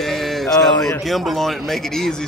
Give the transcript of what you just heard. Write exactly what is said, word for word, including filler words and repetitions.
Yeah, it's got a little yeah. gimbal on it to make it easy.